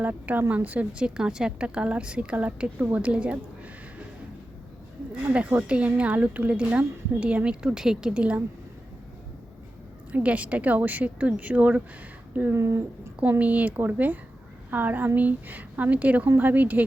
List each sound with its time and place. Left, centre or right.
0.0 s a woman's voice: right
5.3 s a woman's voice: right
10.1 s a woman's voice: centre
12.5 s speech: right
13.4 s a woman's voice: right